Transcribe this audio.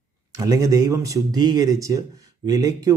അല്ലെങ്കിൽ ദൈവം ശുദ്ധീകരിച്ച് വിലയ്ക്ക്.